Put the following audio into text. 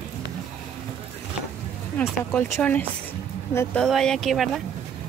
Hasta colchones. De todo hay aquí, ¿verdad?